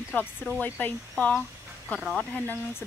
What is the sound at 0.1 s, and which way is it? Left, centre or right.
Speech, left.